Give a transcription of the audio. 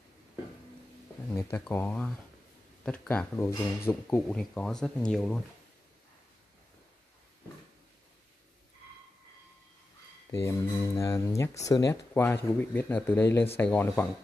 Người ta có tất cả các đồ dùng dụng cụ thì có rất là nhiều luôn. Thì nhắc sơ nét qua cho quý vị biết là từ đây lên Sài Gòn khoảng.